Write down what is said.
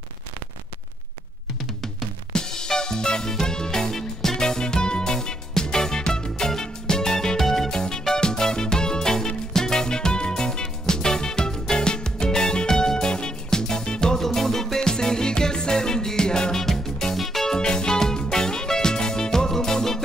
Todo mundo pensa em enriquecer um dia. Todo mundo.